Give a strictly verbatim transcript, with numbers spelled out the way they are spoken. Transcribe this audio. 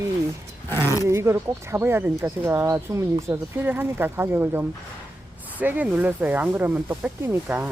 이제 이거를 꼭 잡아야 되니까 제가 주문이 있어서 필요하니까 가격을 좀 세게 눌렀어요. 안 그러면 또 뺏기니까.